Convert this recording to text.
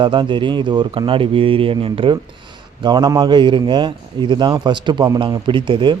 தான் தெரியும் இது ஒரு கண்ணாடி விரியன் என்று. கவனமாக இருங்க. இதுதான் ஃபஸ்ட்டு பாம்பு நாங்கள் பிடித்தது.